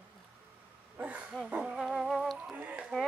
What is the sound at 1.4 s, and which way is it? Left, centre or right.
Speech, right.